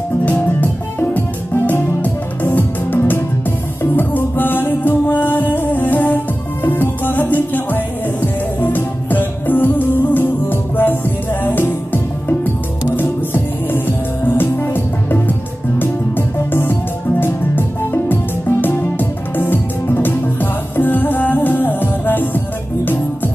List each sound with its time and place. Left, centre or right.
0.2 s music: left